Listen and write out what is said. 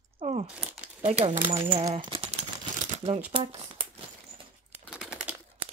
Oh, they're going on my lunch bags.